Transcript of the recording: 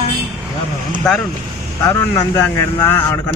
தருண் வந்து அங்கே இருந்தான். அவனுக்கு.